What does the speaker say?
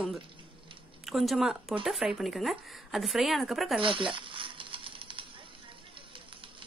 சோம்பு கொஞ்சமாக போட்டு ஃப்ரை பண்ணிக்கோங்க. அது ஃப்ரை ஆனதுக்கப்புறம் கருவேப்பிலை.